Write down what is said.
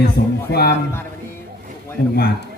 สมความ มุ่งมาด